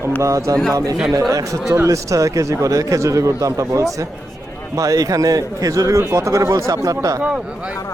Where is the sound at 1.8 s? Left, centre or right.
Right.